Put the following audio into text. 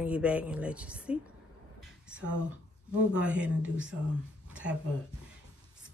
Bring you back and let you see. So we'll go ahead and do some type of.